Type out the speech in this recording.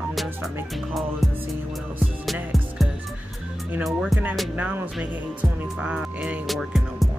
I'm gonna start making calls and seeing what else is next, because, you know, working at McDonald's making $8.25, it ain't working no more.